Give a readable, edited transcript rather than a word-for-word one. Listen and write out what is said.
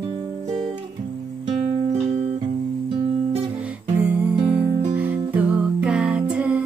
는 똑같은.